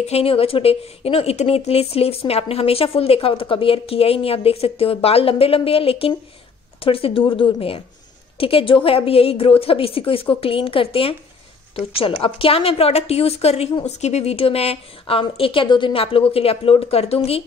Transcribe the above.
देखा ही नहीं होगा, छोटे इतनी इतनी स्लीव्स में आपने हमेशा फुल देखा हो तो कभी यार किया ही नहीं। आप देख सकते हो बाल लंबे लंबे हैं लेकिन थोड़े से दूर दूर में है, ठीक है। जो है अब यही ग्रोथ, अब इसी को इसको क्लीन करते हैं। तो चलो अब क्या मैं प्रोडक्ट यूज़ कर रही हूँ उसकी भी वीडियो मैं 1 या 2 दिन में आप लोगों के लिए अपलोड कर दूंगी।